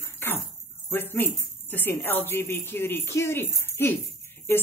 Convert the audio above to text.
Come with me to see an LGBTQT cutie. He is